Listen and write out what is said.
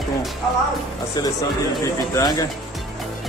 Com a seleção de Pitanga.